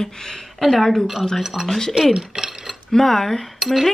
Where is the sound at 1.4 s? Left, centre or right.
Centre.